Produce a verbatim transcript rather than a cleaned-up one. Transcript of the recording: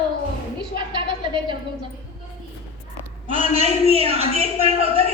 विश्वास काय बसला त्यांच्यावर तुमचा? हा, नाही, मी आधी एक महिना होता.